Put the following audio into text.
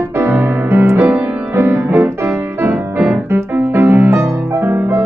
(no speech)